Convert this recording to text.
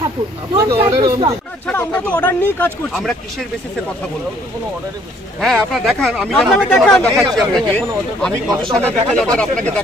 Don't try to stop. ছাড়া আমরা তো অর্ডার নিয়েই কাজ করছি। আমরা কিসের বেসিসে কথা বলবো? হ্যাঁ, আপনারা দেখান, আমি যেমন আপনারা দেখান। দেখাচ্ছি আপনাকে, আমি কমিশনের রিটেন অর্ডার আপনাকে।